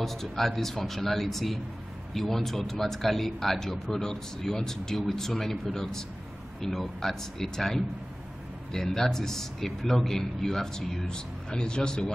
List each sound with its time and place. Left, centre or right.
0.0 s a man's voice: centre